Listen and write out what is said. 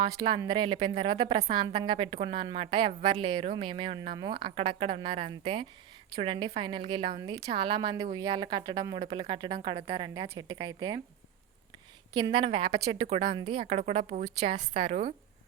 లాస్ట్లో అందరూ వెళ్ళిపోయిన తర్వాత ప్రశాంతంగా పెట్టుకున్నాం అనమాట. ఎవ్వరు లేరు, మేమే ఉన్నాము. అక్కడక్కడ ఉన్నారు అంతే. చూడండి ఫైనల్గా ఇలా ఉంది. చాలామంది ఉయ్యాలు కట్టడం, ముడుపులు కట్టడం కడతారండి ఆ చెట్టుకైతే. కిందన వేప చెట్టు కూడా ఉంది, అక్కడ కూడా పూజ చేస్తారు.